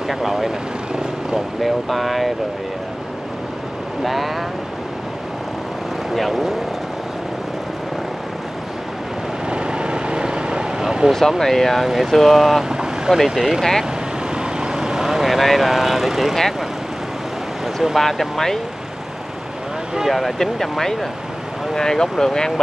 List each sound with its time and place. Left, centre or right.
0.1 s speech: centre
1.6 s speech: centre
4.0 s speech: centre
6.1 s speech: centre
9.5 s vehicle: right
11.1 s speech: centre
12.6 s vehicle: centre
13.4 s speech: centre
14.3 s vehicle: right; by 16.3 s centre
17.9 s speech: centre
20.1 s speech: centre